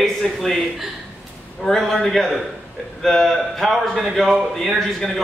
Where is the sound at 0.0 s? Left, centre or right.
Centre.